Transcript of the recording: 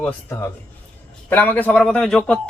বসতে হবে। তাহলে আমাকে সবার প্রথমে যোগ করতে।